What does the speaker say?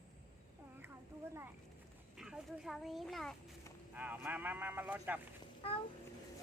ขอดูหน่อย ขอดูทางนี้หน่อย อ้าว มามามามารอจับ เอา